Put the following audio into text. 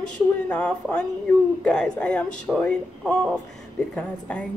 Showing off on you guys. I am showing off because I